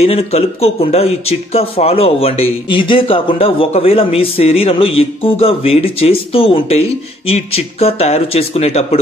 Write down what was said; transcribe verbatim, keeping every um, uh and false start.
తేనెను కలుపుకోకుండా ఈ చిట్కా ఫాలో అవ్వండి. ఇదే కాకుండా ఒకవేళ మీ శరీరంలో ఎక్కువగా వేడి చేస్తూ ఉంటే ఈ చిట్కా తయారు చేసుకునేటప్పుడు.